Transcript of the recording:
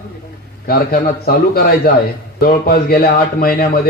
कारखाना चालू करायचा आहे. जवळपास गेल्या 8 महिन्यामध्ये.